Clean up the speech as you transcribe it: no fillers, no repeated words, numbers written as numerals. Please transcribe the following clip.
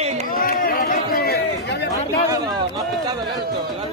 No ha pitado el árbitro.